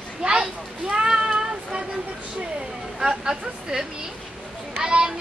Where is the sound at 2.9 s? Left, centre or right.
Centre.